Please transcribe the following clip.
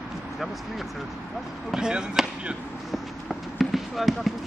Die haben bis 4 gezählt. Bisher sind es erst 4.